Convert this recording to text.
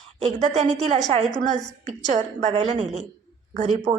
एकदा त्याने तिला शाळेतूनच पिक्चर बघायला नेले. घरी.